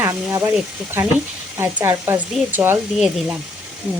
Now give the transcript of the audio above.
আমি আবার একটুখানি চারপাশ দিয়ে জল দিয়ে দিলাম।